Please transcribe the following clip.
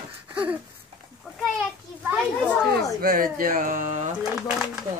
Ok, jaký Ty brďo.